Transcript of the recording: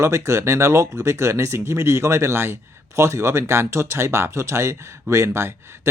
แล้วไปเกิดในนรกหรือไปเกิดในสิ่งที่ไม่ดีก็ไม่เป็นไรเพราะถือว่าเป็นการชดใช้บาปชดใช้เวรไปแต่